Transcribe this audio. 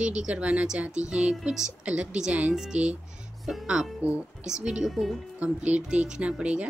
Ready करवाना चाहती हैं कुछ अलग डिजाइन्स के, तो आपको इस वीडियो को कंप्लीट देखना पड़ेगा।